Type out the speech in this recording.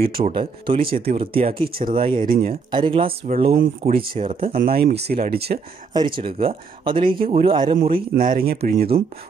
Beetroot തൊലി ചെത്തി വൃത്തിയാക്കി ചെറുതായി അരിഞ്ഞ് അര ഗ്ലാസ് വെള്ളവും കൂടി ചേർത്ത് നന്നായി മിക്സിയിൽ അടിച്ച് അരിച്ചെടുക്കുക. അതിലേക്ക് ഒരു അരമുറി നാരങ്ങ പിഴിഞ്ഞതും